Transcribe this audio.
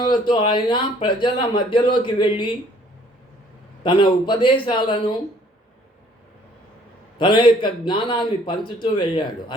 ఆయన ప్రజల మధ్యలోకి వెళ్ళి తన ఉపదేశాలను, తన యొక్క జ్ఞానాన్ని పంచుతూ వెళ్ళాడు.